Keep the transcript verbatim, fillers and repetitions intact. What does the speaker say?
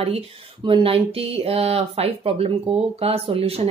One ninety five problem को का solution.